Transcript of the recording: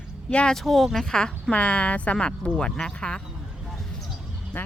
ย่าโชคนะคะ มาสมัครบวชนะคะ